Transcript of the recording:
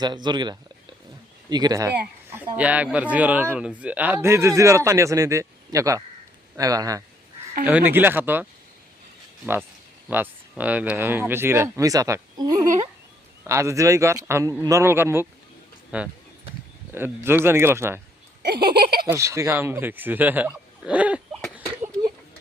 জোর করে ই করে, হ্যাঁ, একবার জিভার আর জিভার পানি আছে নি দে, ইয়া কর একবার, হ্যাঁ, ওই গিলা খাতো, বাস বাস, বেশি করে মিশা থাক। আজ জিবাই কর, নর্মাল কর মুখ, হ্যাঁ, যোগ জানি গেলস না, কাম দেখছি।